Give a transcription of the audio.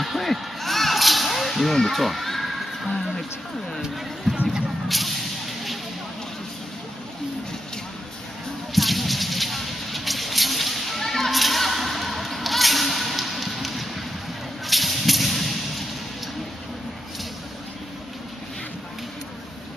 会，英文不错。啊，这。